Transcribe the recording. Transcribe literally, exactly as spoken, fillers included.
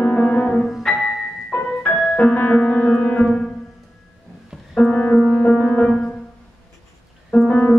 (no speech)